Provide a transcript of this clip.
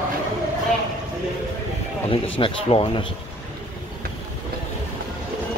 I think it's next floor, isn't it?